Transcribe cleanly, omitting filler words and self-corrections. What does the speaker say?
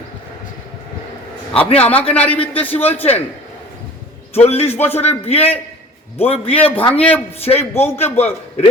আপনি আমাকে নারী বিদ্বেষী বলছেন? 40 বছরের বিয়ে ভাঙিয়ে সেই বউকে।